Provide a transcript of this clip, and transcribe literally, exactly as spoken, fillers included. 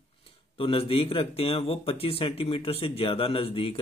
तो नज़दीक रखते हैं, वो पच्चीस सेंटीमीटर से ज़्यादा नज़दीक।